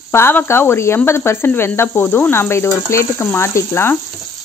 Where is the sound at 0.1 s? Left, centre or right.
Left.